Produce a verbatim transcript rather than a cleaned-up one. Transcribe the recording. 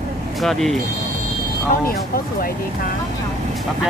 ก็ดี ข้าวเหนียวข้าวสวยดีคะ ครับ